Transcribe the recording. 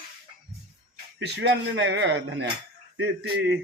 पिशवी आणली नाही का धन्या? ती ती.